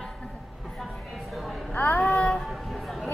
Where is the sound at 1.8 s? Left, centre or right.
Left.